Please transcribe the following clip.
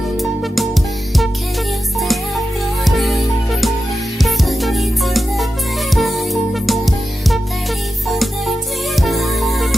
Can you stay up all night? Fuck me till the daylight. 34, 35.